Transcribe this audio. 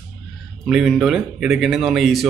നമ്മൾ ഈ വിൻഡോയിൽ എടുക്കേണ്ടതെന്ന് പറഞ്ഞാൽ ഈസി.